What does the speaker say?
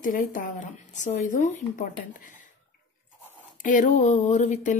தாவரம். ஸோ இதுவும் இம்பார்ட்டன்ட். ஒரு வித்திலை.